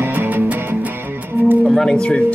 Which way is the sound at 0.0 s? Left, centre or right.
Right.